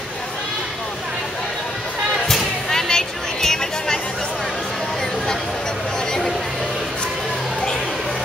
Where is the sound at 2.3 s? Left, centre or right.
Centre.